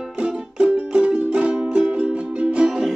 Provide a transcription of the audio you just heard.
(no speech)